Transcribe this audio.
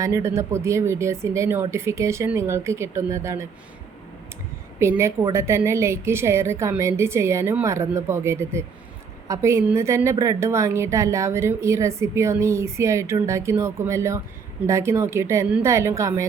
ഞാനിടുന്ന പുതിയ വീഡിയോസിന്റെ നോട്ടിഫിക്കേഷൻ നിങ്ങൾക്ക് കിട്ടുന്നതാണ്. പിന്നെ കൂടെ തന്നെ like, share, comment ചെയ്യാനും മറന്നു പോകരുത്. അപ്പോൾ ഇന്ന് തന്നെ ബ്രെഡ് വാങ്ങിയിട്ട് എല്ലാവരും ഈ റെസിപ്പി ഒന്ന് ഈസി ആയിട്ട് ഉണ്ടാക്കി നോക്കുമല്ലോ. ഉണ്ടാക്കി നോക്കിയിട്ട് എന്തായാലും കമൻറ്റ്.